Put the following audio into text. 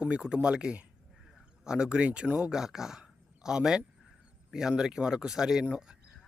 మీ కుటుంబాలకి అనుగ్రహించును గాక. ఆమేన్. మీ అందరికీ మరొకసారి.